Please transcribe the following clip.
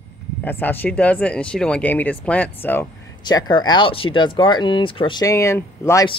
That's how she does it, and she the one gave me this plant, so check her out. She does gardens, crocheting, live.